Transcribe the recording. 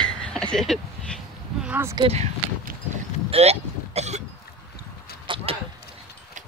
I did. That's good.